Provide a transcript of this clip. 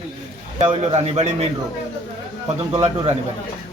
এটা হইল Ranibari main road, Kadamtala to Ranibari.